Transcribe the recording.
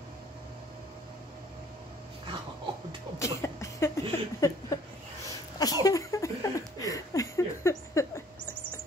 Oh, don't. Here.